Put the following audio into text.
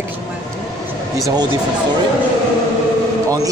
Is a whole different story. On